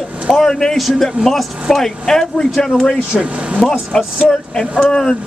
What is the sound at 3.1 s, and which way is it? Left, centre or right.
Speech, right.